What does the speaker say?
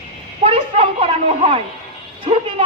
পরিশ্রম করানো হয়, ছুটি।